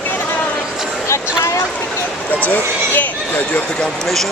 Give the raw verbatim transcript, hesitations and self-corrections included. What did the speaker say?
A child ticket? That's it? Yeah. Yeah, do you have the confirmation?